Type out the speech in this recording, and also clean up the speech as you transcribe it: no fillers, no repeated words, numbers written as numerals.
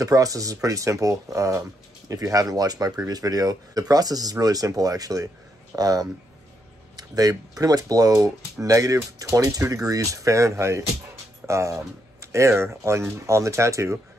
The process is pretty simple. If you haven't watched my previous video, the process is really simple actually. They pretty much blow negative 22 degrees Fahrenheit air on the tattoo.